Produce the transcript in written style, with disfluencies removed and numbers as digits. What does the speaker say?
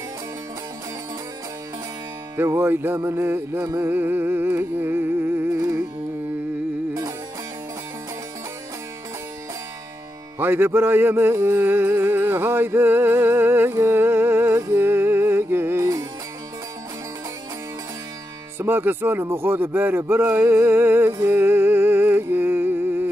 De way lemine, lemine. Haydi birayê mi, haydi. Sima ke sonê mi xo de berê birayê.